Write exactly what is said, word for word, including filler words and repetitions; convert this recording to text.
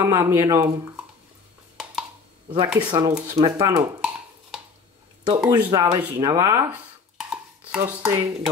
Mám jenom zakysanou smetanu. To už záleží na vás, co si do